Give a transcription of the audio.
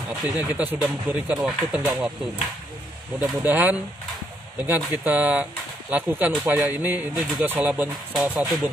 Artinya kita sudah memberikan waktu, tenggang waktu. Mudah-mudahan dengan kita lakukan upaya ini juga salah satu bentuk.